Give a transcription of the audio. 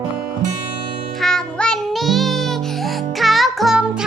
หากวันนี้ เขาคง